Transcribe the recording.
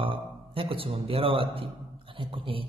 Neko će vam vjerovati, a neko neće.